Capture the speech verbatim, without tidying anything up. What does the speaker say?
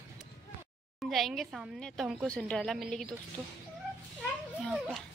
हम जाएंगे सामने तो हमको सिंड्रेला मिलेगी दोस्तों यहाँ पर।